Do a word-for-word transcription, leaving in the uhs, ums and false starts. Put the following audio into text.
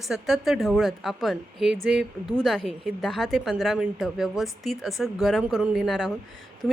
सतत ढवळत आपण हे जे दूध आहे हे दहा ते पंधरा मिनटं व्यवस्थित असं गरम करून घेणार आहोत. तुम्ही.